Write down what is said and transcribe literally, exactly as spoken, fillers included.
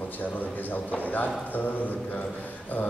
Xerra de que és autodidacta, de que eh,